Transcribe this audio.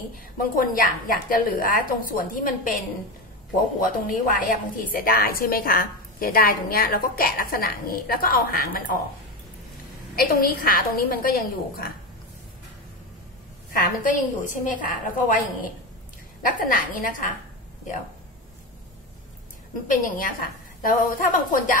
บางคนอยากจะเหลือตรงส่วนที่มันเป็นหัวตรงนี้ไว้อะบางทีเสียดายใช่ไหมคะเสียดายตรงเนี้ยเราก็แกะลักษณะนี้แล้วก็เอาหางมันออก ไอ้ตรงนี้ขาตรงนี้มันก็ยังอยู่ค่ะ ขามันก็ยังอยู่ใช่ไหมคะแล้วก็ไว้อย่างนี้ ลักษณะนี้นะคะเดี๋ยว มันเป็นอย่างนี้ค่ะเราถ้าบางคนจะ